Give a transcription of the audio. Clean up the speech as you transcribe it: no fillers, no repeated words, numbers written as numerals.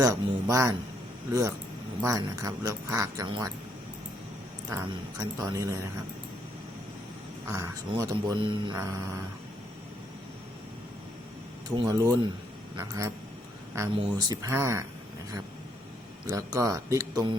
อกหมู่บ้านเลือกหมู่บ้านนะครับ เลือกภาคจังหวัด ตามขั้นตอนนี้เลยนะครับ สมมติว่าตำบล ทุ่งอรุณนะครับ หมู่15นะครับ แล้วก็ติ๊กตรง